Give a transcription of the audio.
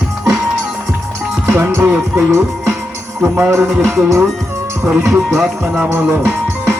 తండ్రి యొక్కయు కుమారుని యొక్కయు పరిశుద్ధాత్మ నామంలో.